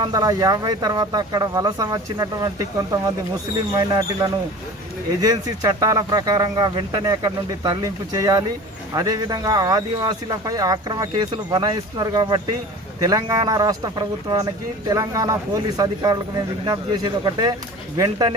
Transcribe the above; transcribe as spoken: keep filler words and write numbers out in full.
వందల యాభై తర్వాత అక్కడ వలస వచ్చినటువంటి కొంతమంది ముస్లిం మైనార్టీలను ఏజెన్సీ చట్టాల ప్రకారంగా వెంటనే అక్కడి నుండి తరలింపు చేయాలి. అదేవిధంగా ఆదివాసీలపై అక్రమ కేసులు బనాయిస్తున్నారు కాబట్టి తెలంగాణ రాష్ట్ర ప్రభుత్వానికి, తెలంగాణ పోలీస్ అధికారులకు మేము విజ్ఞప్తి చేసేది ఒకటే, వెంటనే.